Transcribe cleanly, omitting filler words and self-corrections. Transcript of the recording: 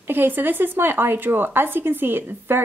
Okay, so this is my eye draw. As you can see, it's very